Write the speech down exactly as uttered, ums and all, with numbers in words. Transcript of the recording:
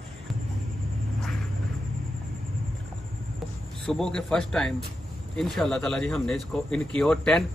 सुबह के first time इंशाअल्लाह ताला जी हमने इसको इनक्योर टेन।